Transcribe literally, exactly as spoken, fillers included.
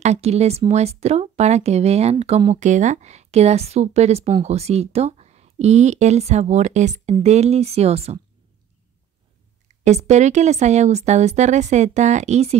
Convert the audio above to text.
Aquí les muestro para que vean cómo queda. Queda súper esponjosito y el sabor es delicioso. Espero que les haya gustado esta receta y si